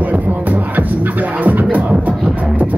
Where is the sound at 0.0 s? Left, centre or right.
Right.